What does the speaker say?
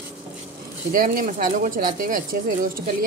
इधर हमने मसालों को चलाते हुए अच्छे से रोस्ट कर लिया।